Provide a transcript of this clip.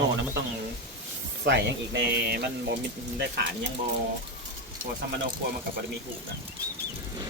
นะมันต้องใส่หยังอีกแน่ มันบ่มีได้ขาดหยังบ่ เพราะว่าสำมะโนครัวมันก็บ่ได้มีรูปนะ